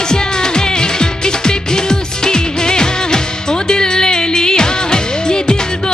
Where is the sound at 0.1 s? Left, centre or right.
Left.